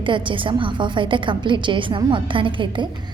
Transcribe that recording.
అయితే వచ్చేసాం. Half half అయితే కంప్లీట్ చేసినాం మొత్తానికైతే.